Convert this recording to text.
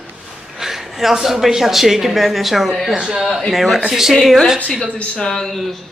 En af en toe een beetje aan het shaken ben en zo. Nee, Ja. Nee hoor, even serieus. Epilepsie, dat is.